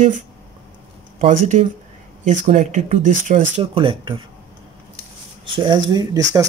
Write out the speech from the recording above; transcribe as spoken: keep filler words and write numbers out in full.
Positive is connected to this transistor collector. So as we discussed.